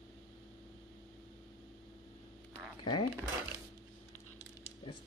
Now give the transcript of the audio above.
Okay. That's